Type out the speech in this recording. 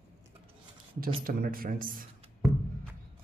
Just a minute, friends.